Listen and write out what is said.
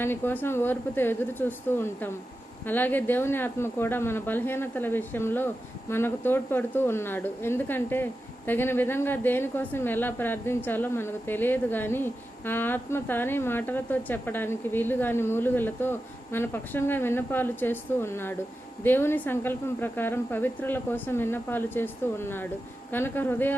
దానికోసం ఓర్పుతో ఎదురు చూస్తూ ఉంటాం. అలాగే దేవుని ఆత్మ కూడా మన బలహీనతల విషయంలో మనకు తోడ్పడుతూ ఉన్నాడు. ఎందుకంటే తగిన విధంగా దేనికోసం ఎలా ప్రార్థించాలో మనకు తెలియదు గాని ఆ ఆత్మ తానే మాటలతో చెప్పడానికి వీలుగాని మూలుగలతో మన పక్షంగా విన్నపాలు చేస్తూ ఉన్నాడు. దేవుని సంకల్పం ప్రకారం పవిత్రుల కోసం విన్నపాలు చేస్తూ ఉన్నాడు. కనుక హృదయ.